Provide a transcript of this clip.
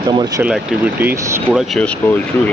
Commercial activities కూడా చేసుకోవచ్చు.